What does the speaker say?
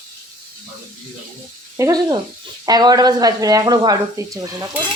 ঠিক আছে তো? 11টা বাজে 5 মিনিট, এখনও ঘরে ঢুকতে ইচ্ছে করছে না। কোথায়?